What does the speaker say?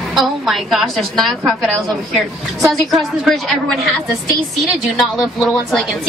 Oh my gosh, there's 9 crocodiles over here. So as you cross this bridge, everyone has to stay seated. Do not lift little ones so they can see.